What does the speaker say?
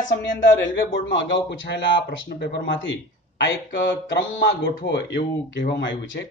સમની અંદર રેલવે બોર્ડમાં અગાઉ પૂછાયેલા પ્રશ્ન પેપરમાંથી આ એક ક્રમમાં ગોઠવો એવું કહેવામાં આવ્યું છે.